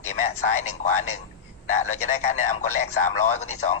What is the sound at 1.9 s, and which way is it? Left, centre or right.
Speech, left.